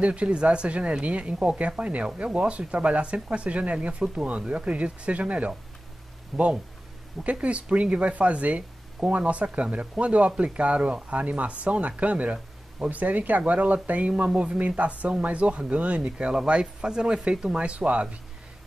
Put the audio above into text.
Utilizar essa janelinha em qualquer painel. Eu gosto de trabalhar sempre com essa janelinha flutuando, eu acredito que seja melhor. Bom, o que que o Spring vai fazer com a nossa câmera? Quando eu aplicar a animação na câmera, observem que agora ela tem uma movimentação mais orgânica, ela vai fazer um efeito mais suave.